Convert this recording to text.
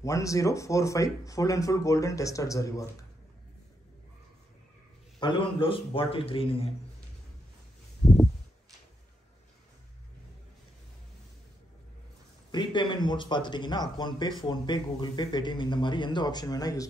1045, full and full golden tested zari work. Balloon blouse bottle க்ரீனுங்க. Prepayment modes பார்த்துட்டிங்கன்னா account pay, PhonePe, Google Pay, Paytm இந்த மாதிரி எந்த option வேணால் use.